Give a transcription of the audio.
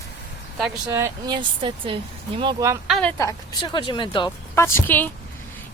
Także niestety nie mogłam, ale tak, przechodzimy do paczki.